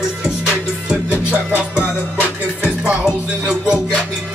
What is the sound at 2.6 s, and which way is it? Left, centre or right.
Music, centre.